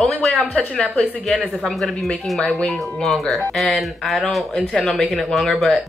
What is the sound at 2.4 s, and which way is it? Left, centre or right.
Speech, centre.